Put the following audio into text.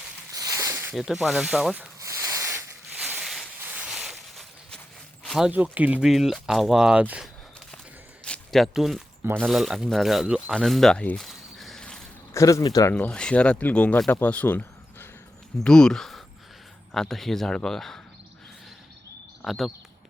येतोय पाण्याचा आवाज. हा जो किलबिल आवाज, त्यातून मनाला लागणारा जो आनंद आहे, खरंच मित्रांनो, शहरातील गोंगाटापासून दूर. आता हे झाड बघा, आता.